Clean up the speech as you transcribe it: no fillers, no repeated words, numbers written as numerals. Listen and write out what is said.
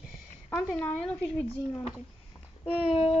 Ontem não, eu não fiz videozinho ontem.